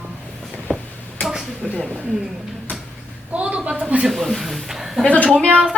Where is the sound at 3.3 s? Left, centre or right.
Right.